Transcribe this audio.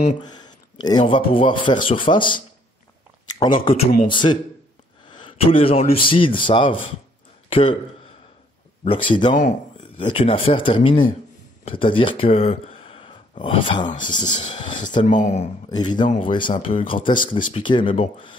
Et on va pouvoir faire surface, alors que tout le monde sait, tous les gens lucides savent que l'Occident est une affaire terminée. C'est-à-dire que, enfin, c'est tellement évident, vous voyez, c'est un peu grotesque d'expliquer, mais bon.